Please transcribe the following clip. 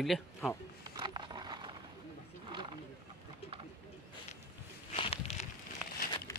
हो.